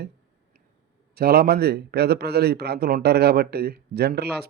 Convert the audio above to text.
చాలామంది పేద ప్రజలు ఈ ప్రాంతంలో ఉంటారు కాబట్టి జనరల్.